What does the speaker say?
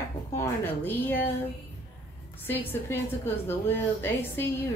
Capricorn, a Leo. Six of Pentacles, the Wheel. They see you.